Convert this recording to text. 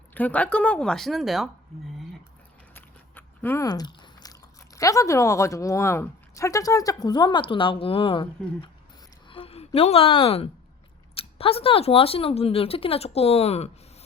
되게 깔끔하고 맛있는데요? 네. 깨가 들어가가지고 살짝 살짝 고소한 맛도 나고 뭔가 파스타 좋아하시는 분들 특히나 조금.